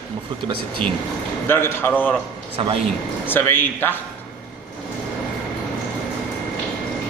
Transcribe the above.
المفروض تبقى 60. درجه حرارة 70. 70 تحت.